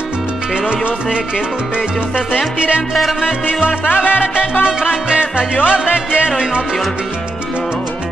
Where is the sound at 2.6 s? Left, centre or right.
Right.